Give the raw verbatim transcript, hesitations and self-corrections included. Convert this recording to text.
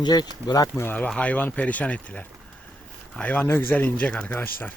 İnecek, bırakmıyorlar. Bak hayvanı perişan ettiler. Hayvan ne güzel inecek arkadaşlar.